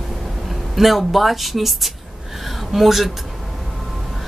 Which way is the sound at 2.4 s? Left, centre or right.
Centre.